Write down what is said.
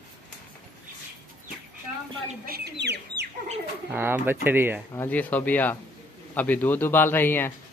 हाँ बछड़ी है। हाँ जी सोबिया अभी दूध उबाल रही हैं।